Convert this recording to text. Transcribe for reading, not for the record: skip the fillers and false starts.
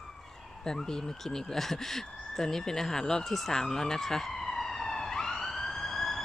แบมบีมากินอีกแล้ว ตอนนี้เป็นอาหารรอบที่3แล้วนะคะ